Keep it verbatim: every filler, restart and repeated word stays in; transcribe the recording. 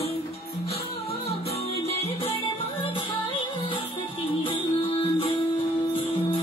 दर्पणमा छाया कति राम्रो।